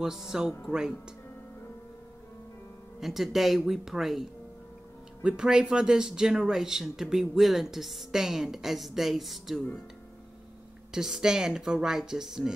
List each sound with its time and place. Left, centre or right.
0.0 s speech: centre
3.0 s speech: centre
10.9 s speech: centre